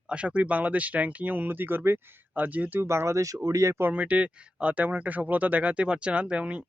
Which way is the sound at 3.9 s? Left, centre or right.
Right.